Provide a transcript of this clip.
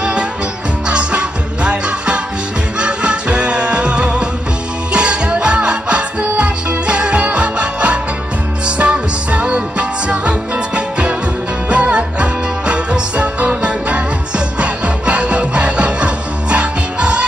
I see the light, she nearly drowned. He showed up, splashing around. Summer sun, something's begun, but oh, those summer nights.